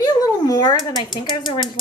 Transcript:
A little more than I think I was originally.